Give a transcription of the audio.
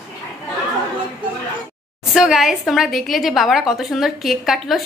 So guys, তোমরা দেখলে যে বাবারা কত সুন্দর কেক কাটলো।